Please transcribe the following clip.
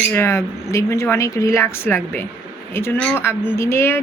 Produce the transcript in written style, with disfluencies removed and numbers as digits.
দেখবেন যে অনেক রিল্যাক্স লাগবে। এই জন্য দিনে।